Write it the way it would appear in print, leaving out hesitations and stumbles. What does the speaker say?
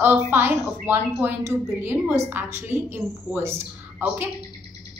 A fine of 1.2 billion was actually imposed. Okay.